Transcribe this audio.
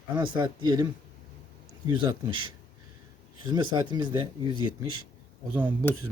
Ana saat diyelim 160. Süzme saatimiz de 170. O zaman bu süzme